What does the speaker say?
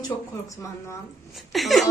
Çok korktum anlamam. Ama.